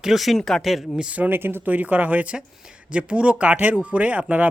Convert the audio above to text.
Kerosene কাঠের মিশ্রণে কিন্তু তৈরি করা হয়েছে, যে পুরো কাঠের উপরে আপনারা।